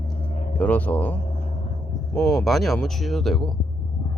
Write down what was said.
열어서 뭐 많이 안 묻히셔도 되고.